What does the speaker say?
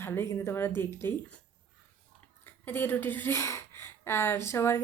ভালোই কিন্তু তোমরা দেখলেই। এদিকে রুটি টুটি আর সবার।